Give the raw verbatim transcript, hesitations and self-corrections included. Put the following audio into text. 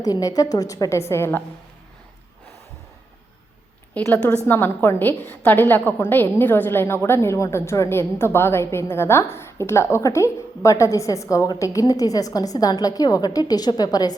దీన్ని అయితే తుడిచిపెట్టేసేయాల. ఇట్లా తుడుస్తున్నాం అనుకోండి, తడి లేకోకుండా ఎన్ని రోజులైనా కూడా నిలువ ఉంటుంది. చూడండి ఎంత బాగా అయిపోయింది కదా. ఇట్లా ఒకటి బట్ట తీసేసుకో, ఒకటి గిన్నె తీసేసుకొనేసి దాంట్లోకి ఒకటి టిష్యూ పేపర్ వేసి.